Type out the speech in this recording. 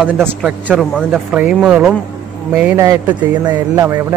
അതിന്റെ സ്ട്രക്ചറും അതിന്റെ ഫ്രെയിമുകളും മെയിനായിട്ട് ചെയ്യുന്ന എല്ലാം എവിടെ.